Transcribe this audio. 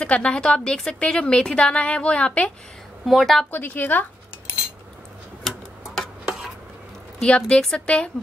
करना है। तो आप देख सकते हैं जो मेथी दाना है वो यहाँ पे मोटा आपको दिखेगा, ये आप देख सकते हैं।